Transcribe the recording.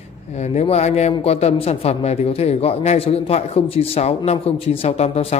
Nếu mà anh em quan tâm sản phẩm này thì có thể gọi ngay số điện thoại 096 509 6886.